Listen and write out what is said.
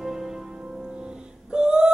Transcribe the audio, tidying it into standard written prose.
(no speech)